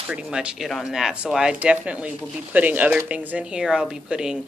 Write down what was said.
Pretty much it on that. So I definitely will be putting other things in here. I'll be putting